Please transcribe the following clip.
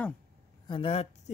And that